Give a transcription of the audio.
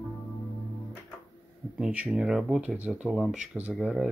Вот ничего не работает, зато лампочка загорается.